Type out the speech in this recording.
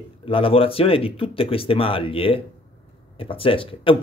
La lavorazione di tutte queste maglie è pazzesca. È un